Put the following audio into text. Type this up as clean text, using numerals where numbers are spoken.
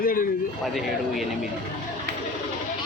17 8.